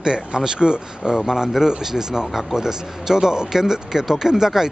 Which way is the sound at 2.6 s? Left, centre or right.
Centre.